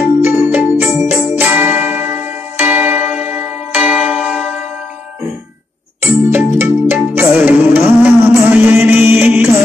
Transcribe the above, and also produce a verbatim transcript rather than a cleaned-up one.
കരുണാമയനേ.